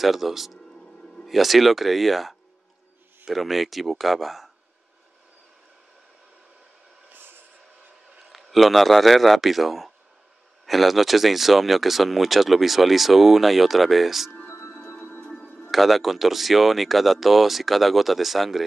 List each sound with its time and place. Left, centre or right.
0.0 s speech: centre
7.1 s a sound: right
8.3 s speech: centre
15.0 s music: left
15.7 s speech: centre